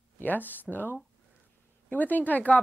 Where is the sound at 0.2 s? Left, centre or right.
Left.